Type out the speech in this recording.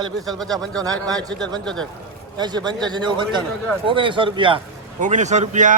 45, 50, 55, 60, 65, 70, 75, 80, 85, 90, 95, 1900 રૂપિયા, 1900 રૂપિયા.